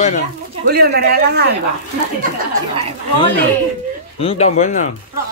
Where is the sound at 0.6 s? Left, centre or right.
Right.